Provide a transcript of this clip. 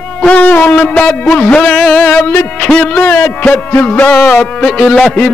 کون دا گزرے، لکھی لیکھ اچ ذات الٰہی۔